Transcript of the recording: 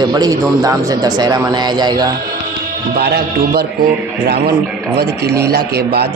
बड़ी ही धूमधाम से दशहरा मनाया जाएगा। 12 अक्टूबर को रावण वध की लीला के बाद।